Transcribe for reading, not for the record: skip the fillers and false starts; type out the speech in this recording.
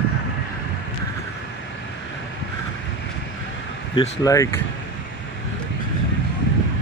This lake.